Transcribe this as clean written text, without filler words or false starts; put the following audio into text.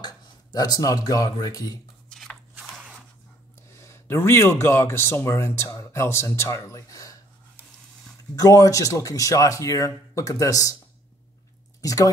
That's not Gog, Ricky. The real Gog is somewhere else entirely. Gorgeous looking shot here. Look at this. He's going